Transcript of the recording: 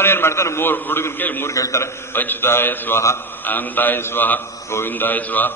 ಏನ್ ಮಾಡ್ತಾರೆ, ಮೂರು ಹುಡುಗನ ಕೈಲಿ ಮೂರು ಹೇಳ್ತಾರೆ, ಅಚ್ಯುತಾಯ ಸ್ವಾಹ, ಅನಂತಾಯ ಸ್ವಾಹ, ಗೋವಿಂದಾಯ ಸ್ವಾಹ.